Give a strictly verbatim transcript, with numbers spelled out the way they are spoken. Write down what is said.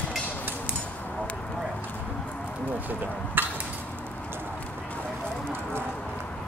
I'm gonna sit down.